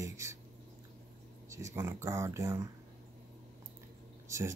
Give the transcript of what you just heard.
Eggs. She's gonna guard them. Since